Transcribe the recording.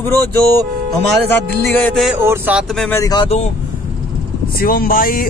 Bro जो हमारे साथ दिल्ली गए थे, और साथ में मैं दिखा दूं शिवम भाई।